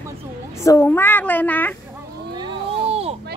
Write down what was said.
สูงมากเลยนะ